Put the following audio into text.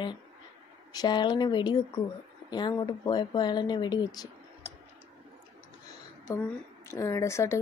പക്ഷെ അയാളെന്നെ വെടിവെക്കുക. ഞാൻ അങ്ങോട്ട് പോയപ്പോൾ അയാളെന്നെ വെടിവെച്ച്. അപ്പം ഡെസേർട്ട്.